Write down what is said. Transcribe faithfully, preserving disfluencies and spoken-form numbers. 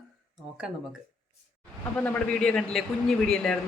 നോക്കാം നമുക്ക്. അപ്പം നമ്മുടെ വീഡിയോ കണ്ടില്ലേ? കുഞ്ഞു വീഡിയോ അല്ലായിരുന്നു.